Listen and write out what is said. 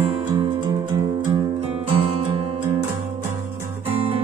(no speech)